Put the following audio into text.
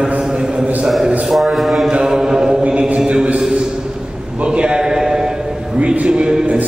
On this, as far as we know, all we need to do is look at it, agree to it, and